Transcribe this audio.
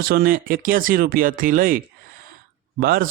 981 રૂપિયાથી લઈ 12.